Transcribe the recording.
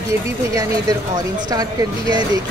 ये भी भैया ने इधर ऑरेंज स्टार्ट कर दिया है, देख।